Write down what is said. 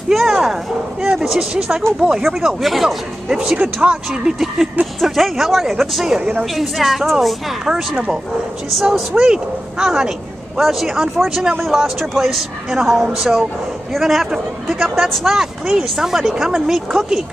Yeah, but she's like, oh boy, here we go, here we go. If she could talk, she'd be, so, hey, how are you? Good to see you. You know, she's just so personable. She's so sweet. Huh, honey? Well, she unfortunately lost her place in a home, so you're going to have to pick up that slack. Please, somebody come and meet Cookie.